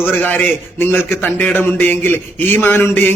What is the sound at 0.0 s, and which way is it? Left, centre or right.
A man's voice, left.